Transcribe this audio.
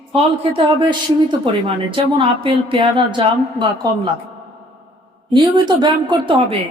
ফল খেতে হবে সীমিত পরিমাণে, যেমন আপেল, পেয়ারা, জাম বা কমলা। নিয়মিত ব্যায়াম করতে হবে।